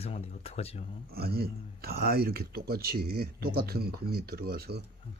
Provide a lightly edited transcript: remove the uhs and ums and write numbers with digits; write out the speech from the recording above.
죄송한데 어떡하죠? 아니, 다 이렇게 똑같이 똑같은 금이 들어가서.